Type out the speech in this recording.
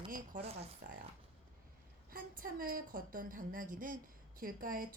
향해 걸어갔어요. 한참을 걷던 당나귀는 길가에